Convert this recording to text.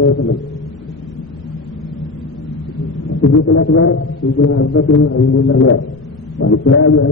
Wa sallam. Siddiq al-Akbar Sayyidina Abu Bakr ay la. Wa.